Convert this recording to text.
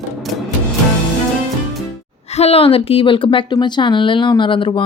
Hello అందరికీ, welcome back to my channel. ఎలా ఉన్నారు అందరూ?